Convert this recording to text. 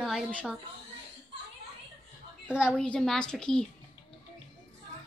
Item shop. Look at that, we're using Master Key.